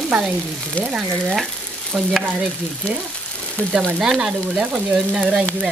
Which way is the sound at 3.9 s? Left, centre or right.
Centre.